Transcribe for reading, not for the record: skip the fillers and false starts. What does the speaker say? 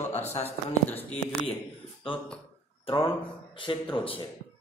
અર્થશાસ્ત્રની દ્રષ્ટિએ જોઈએ તો ત્રણ ક્ષેત્રો છે.